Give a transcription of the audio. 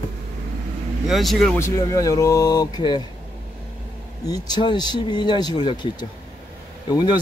연식을 보시려면 이렇게 2012년식으로 적혀있죠. 운전.